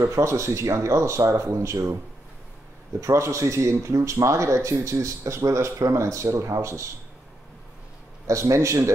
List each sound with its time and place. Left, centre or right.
0.0 s speech: right
3.0 s speech: right
8.3 s speech: right